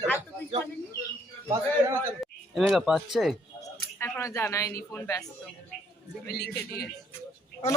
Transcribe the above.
এমেগা পাচ্ছে? এখনো জানায়নি, ফোন ব্যস্ত। আমি লিখে দিয়েছি।